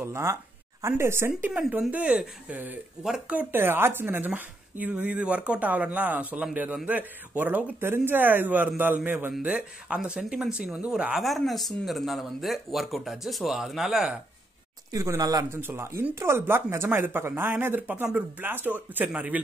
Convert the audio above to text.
சொல்லலாம். And sentiment வந்து work out ஆச்சுங்க நிஜமா. இது ஒர்க் அவுட் ஆகலன்னா சொல்ல முடியாது. வந்து ஓரளவுக்கு தெரிஞ்ச இதுவாக இருந்தாலுமே வந்து அந்த சென்டிமெண்ட் சீன் வந்து ஒரு அவேர்னஸ்ங்கிறதுனால வந்து ஒர்க் அவுட் ஆச்சு. ஸோ அதனால இது கொஞ்சம் நல்லா இருந்துச்சுன்னு சொல்லலாம். இன்டர்வல் பிளாக் நிஜமா எதிர்பார்க்கல. நான் என்ன எதிர்பார்த்தேன் அப்படி ஒரு பிளாஸ்ட். சரி, நான் ரிவீல்.